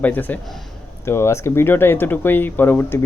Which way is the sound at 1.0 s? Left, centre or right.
Left.